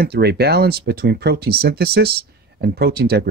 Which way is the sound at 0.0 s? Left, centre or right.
Right.